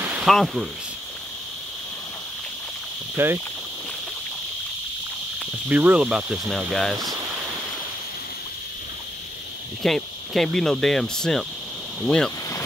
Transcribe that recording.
Conquerors. Okay? Let's be real about this now, guys. You can't be no damn simp, wimp.